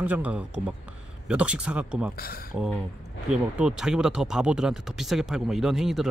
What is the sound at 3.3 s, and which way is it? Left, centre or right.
Speech, centre.